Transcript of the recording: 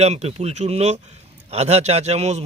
গ্রাম পিপুল চূর্ণ, আধা চা চামচ।